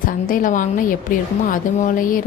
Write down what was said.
சந்தையில் வாங்கினா எப்படி இருக்குமோ அது போலயே.